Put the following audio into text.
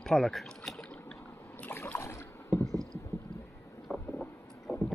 Pollock.